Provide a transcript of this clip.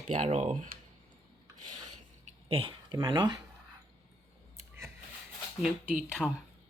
ပြတော့ကဲဒီမှာနော်ရုပ်တီထောင်။